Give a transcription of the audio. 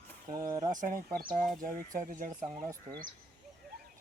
तर रासायनिक परता जैविकचा रिझल्ट चांगला असतो.